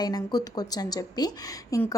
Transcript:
అయినాక ఉతుకొచ్చు అని చెప్పి. ఇంకా.